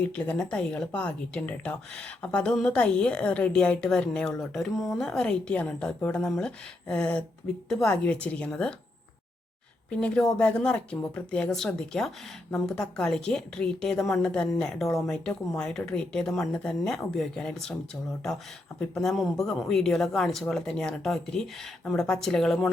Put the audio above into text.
വീട്ടിൽ തന്നെ തൈകൾ പാകിയിട്ടുണ്ട് കേട്ടോ. അപ്പോൾ അതൊന്ന് തൈ റെഡി ആയിട്ട് വരുന്നേ ഉള്ളൂ കേട്ടോ. ഒരു 3 വെറൈറ്റിയാണ് കേട്ടോ ഇപ്പോൾ ഇവിടെ നമ്മൾ വിത്ത് പാകി വെച്ചിരിക്കുന്നത്. പിന്നെ ഗ്രോ ബാഗ് നിറയ്ക്കുമ്പോൾ പ്രത്യേകം ശ്രദ്ധിക്കുക, നമുക്ക് തക്കാളിക്ക് ട്രീറ്റ് ചെയ്ത മണ്ണ് തന്നെ, ഡോളോമൈറ്റോ കുമ്മായിട്ടോ ട്രീറ്റ് ചെയ്ത മണ്ണ് തന്നെ ഉപയോഗിക്കാനായിട്ട് ശ്രമിച്ചോളൂ കേട്ടോ. അപ്പോൾ ഇപ്പം ഞാൻ മുമ്പ് വീഡിയോയിലൊക്കെ കാണിച്ച പോലെ തന്നെയാണ് കേട്ടോ. ഇത്തിരി നമ്മുടെ പച്ചിലകൾ